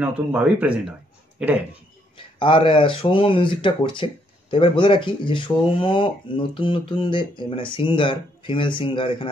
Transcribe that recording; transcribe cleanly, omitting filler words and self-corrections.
নতুনভাবেই present হয়, এটাই আর কি। আর সৌম্য মিউজিকটা করছে। তো এবার বলে রাখি যে সৌম্য নতুন নতুন মানে singer, female singer এখানে।